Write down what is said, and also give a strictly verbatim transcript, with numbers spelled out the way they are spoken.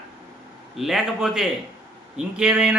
లేకపోతే ఇంకేదైనా.